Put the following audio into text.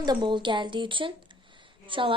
Da bol gəldiyi üçün uşaqlar.